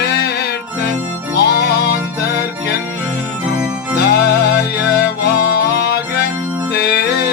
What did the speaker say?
கேட்ட மாந்தர்க்கென்றும் தயவாக.